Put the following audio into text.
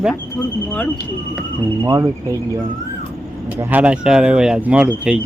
થોડુંક મોડું થઈ ગયું. મોડું થઈ ગયું. 4:30 હોય, આજ મોડું થઈ ગયું.